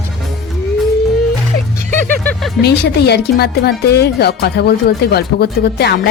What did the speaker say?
মেয়ের সাথে ইয়ার্কি মারতে মারতে, কথা বলতে বলতে, গল্প করতে করতে আমরা।